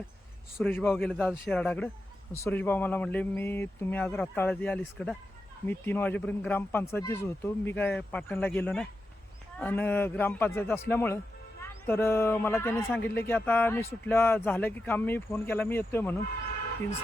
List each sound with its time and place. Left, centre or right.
0.5 s a man's voice: centre